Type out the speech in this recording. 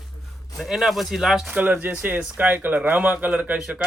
અને એના પછી લાસ્ટ કલર જે છે એ sky colour, Rama colour કહી શકાય.